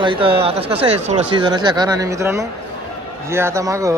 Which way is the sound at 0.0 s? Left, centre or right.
Centre.